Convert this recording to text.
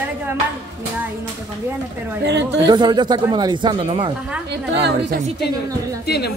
Que va mal, mira, ahí no te conviene, pero ahí Pero entonces ahorita está como analizando nomás. Ajá. Entonces ahorita sí tiene una relación.